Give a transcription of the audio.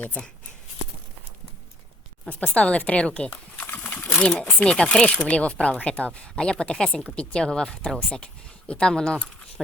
Ось поставили в три руки. Він смикав кришку, вліво-вправо хитав, а я потихесеньку підтягував тросик. І там воно.